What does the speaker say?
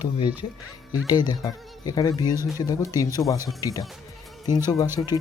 হয়েছে, এইটাই দেখার। এখানে ভিউজ হয়েছে দেখো 362টা, 362।